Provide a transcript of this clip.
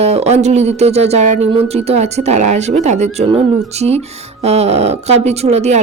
অঞ্জলি দিতে যারা নিমন্ত্রিত আছে তারা আসবে, তাদের জন্য লুচি, কাবলি ছোলা দিয়ে।